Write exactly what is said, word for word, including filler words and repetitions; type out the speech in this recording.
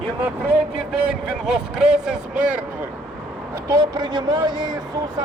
І на третій день Він воскрес із мертвих. Хто приймає Ісуса